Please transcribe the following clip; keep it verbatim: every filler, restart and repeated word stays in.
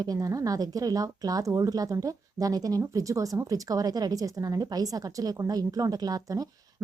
అయిపోయిందన్న. నా దగ్గర ఇలా cloth, old cloth ఉంటే దాన్ని అయితే నేను ఫ్రిడ్జ్ కోసము ఫ్రిడ్జ్ కవర్ అయితే రెడీ చేస్తున్నానండి. పైసా ఖర్చు లేకుండా ఇంట్లో ఉండే క్లాత్తోనే.